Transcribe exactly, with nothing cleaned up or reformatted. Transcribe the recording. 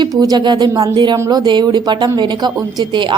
పూజ గది మందిరంలో దేవుడి పటం వెనుక ఉంచితే.